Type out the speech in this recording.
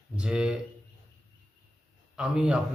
যে আমি।